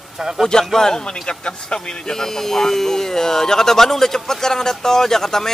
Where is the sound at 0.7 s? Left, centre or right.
Centre.